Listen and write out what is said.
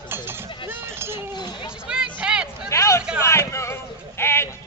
She's wearing pants. Now it's my move, and.